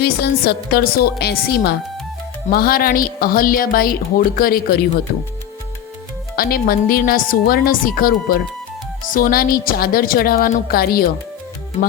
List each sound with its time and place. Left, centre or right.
0.0 s speech: left
6.3 s speech: left